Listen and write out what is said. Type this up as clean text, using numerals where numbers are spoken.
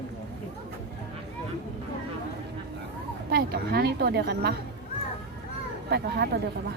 8กับ5นี่ตัวเดียวกันปะ8กับ5ตัวเดียวกันปะ